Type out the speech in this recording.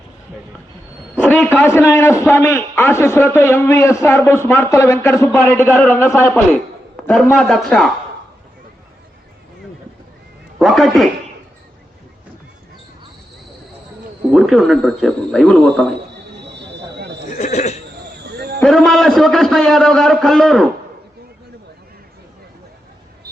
శ్రీ కాశీనారాయణ స్వామి ఆశీస్సులతో MVSR bulls మార్తల Venkata Subbareddy గారు, రంగసాయపల్లి, ధర్మాదక్ష. 1. ఊరికే ఉండండి, వచ్చేపు లైవ్లు పోతున్నాయి. పెరుమాళ్ళ శివకృష్ణ యాదవ్ గారు, కల్లూరు.